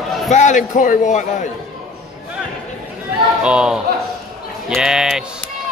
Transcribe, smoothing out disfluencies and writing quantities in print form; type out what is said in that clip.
Fouling Corey Whiteley. Oh, yes.